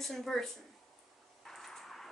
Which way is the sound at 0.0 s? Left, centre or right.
Centre.